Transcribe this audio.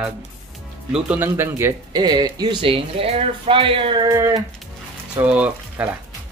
Luto ng danggit using the air fryer. So, tara.